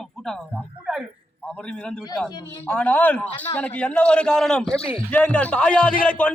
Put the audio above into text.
அவரும் இறந்து விட்டார். ஆனால் எனக்கு என்ன ஒரு காரணம்? எங்கள் தாயாதிகளை.